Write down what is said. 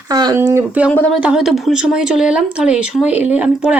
প্রিয়ংবদা বলে, তাহলে তো ভুল সময়ে চলে এলাম, তাহলে এই সময় এলে আমি পরে।